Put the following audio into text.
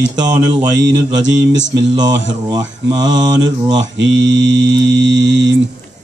الشيطان اللعين الرجيم. بسم الله الرحمن الرحيم.